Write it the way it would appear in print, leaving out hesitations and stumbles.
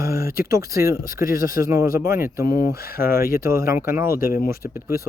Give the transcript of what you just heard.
TikTok це, скоріш за все, знову забанять, тому є телеграм-канал, де ви можете підписуватися.